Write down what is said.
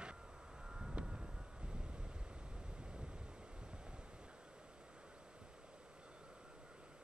(no speech)